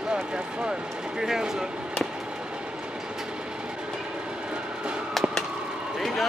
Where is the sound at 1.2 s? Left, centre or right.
Centre.